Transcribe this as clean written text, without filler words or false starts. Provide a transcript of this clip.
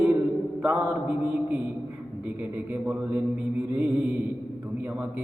তার বিবিকে ডেকে ডেকে বললেন, বিবি রে, তুমি আমাকে